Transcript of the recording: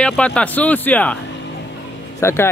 Pata sucia. Saca.